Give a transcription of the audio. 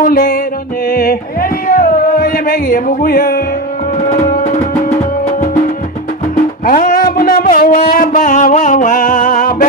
Lerone. Yemegi muguye. Abuna ba wa ba wa wa.